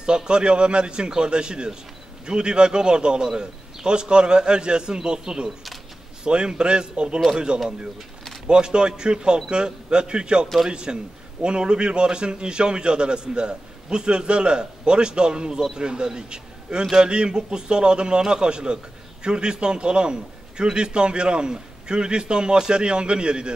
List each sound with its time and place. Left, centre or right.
0.0 s a man's voice: right